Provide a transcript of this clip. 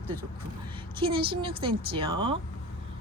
도 좋고. 키는 16cm요.